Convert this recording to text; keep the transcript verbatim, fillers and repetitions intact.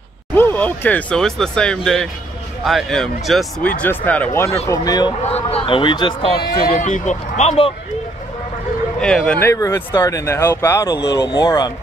Woo, okay, so it's the same day. I am just, we just had a wonderful meal and we just talked to the people. Mambo! Yeah, the neighborhood's starting to help out a little more. I'm